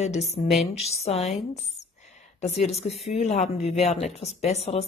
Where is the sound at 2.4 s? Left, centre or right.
Left.